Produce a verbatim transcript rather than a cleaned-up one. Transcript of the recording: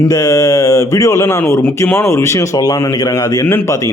இந்த வீடியோவில் நான் ஒரு முக்கியமான ஒரு விஷயம் சொல்லலாம்னு நினைக்கிறேங்க. அது என்னன்னு பார்த்தீங்கன்னா.